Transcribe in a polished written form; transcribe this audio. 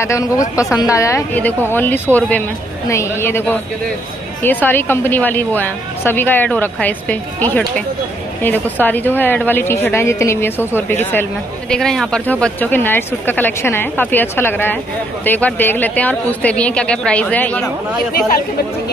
उनको कुछ पसंद आ जाए। ये देखो ओनली 100 रुपये में। नहीं ये देखो ये सारी कंपनी वाली वो है, सभी का ऐड हो रखा है इस पे टी शर्ट पे। ये देखो सारी जो है ऐड वाली टी शर्ट है जितनी भी है 100-100 रुपए की सेल में। देख रहे हैं यहाँ पर जो बच्चों के नाइट सूट का कलेक्शन है, काफी अच्छा लग रहा है। तो एक बार देख लेते हैं और पूछते भी हैं क्या क्या प्राइस है। ये कितने साल के बच्चे?